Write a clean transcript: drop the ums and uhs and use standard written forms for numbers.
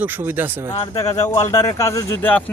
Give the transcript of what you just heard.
সুবিধা আছে ভাই। আর দেখা যায় ওয়াল্ডারের কাজে যদি আপনি।